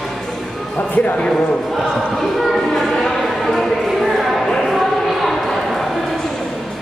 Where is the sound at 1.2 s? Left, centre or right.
Centre.